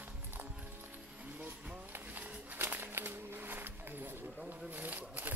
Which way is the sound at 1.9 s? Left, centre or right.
Right.